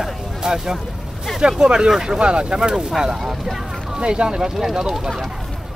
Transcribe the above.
哎，行，这过边的就是10块的，前面是5块的啊。内箱里边随便挑都5块钱。